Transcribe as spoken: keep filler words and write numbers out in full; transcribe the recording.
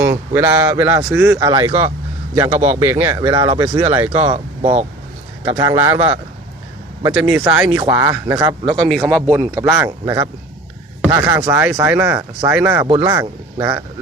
เวลาเวลาซื้ออะไรก็อย่างกระบอกเบรกเนี่ยเวลาเราไปซื้ออะไรก็บอก กับทางร้านว่า มันจะมีซ้ายมีขวานะครับ แล้วก็มีคำว่าบนกับล่างนะครับ ถ้าข้างซ้ายซ้ายหน้าซ้ายหน้าบนล่างนะฮะ